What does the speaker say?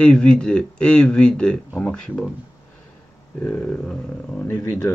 Éviter, éviter au maximum. On évite.